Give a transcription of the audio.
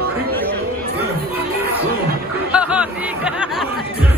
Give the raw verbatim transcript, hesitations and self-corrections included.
Oh, yeah.